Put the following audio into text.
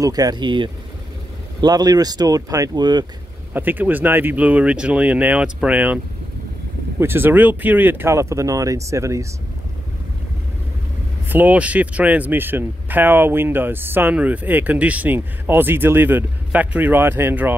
Look at here. Lovely restored paintwork. I think it was navy blue originally and now it's brown, which is a real period colour for the 1970s. Floor shift transmission, power windows, sunroof, air conditioning, Aussie delivered, factory right-hand drive.